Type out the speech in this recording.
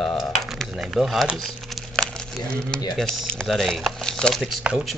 What's his name? Bill Hodges? Yeah. I guess, is that a Celtics coach?